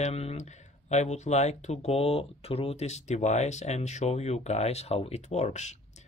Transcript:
I would like to go through this device and show you guys how it works.